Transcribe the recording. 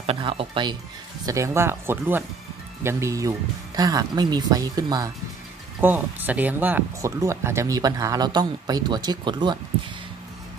ปัญหาออกไป แสดงว่าขดลวด ยังดีอยู่ ถ้าหากไม่มีไฟขึ้นมา ก็แสดงว่าขดลวดอาจจะมีปัญหาเราต้องไปตรวจเช็คขดลวด